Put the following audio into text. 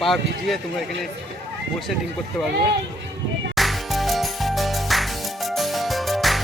পা ভিজিয়ে তোমরা এখানে বসে ডিম করতে পারবে।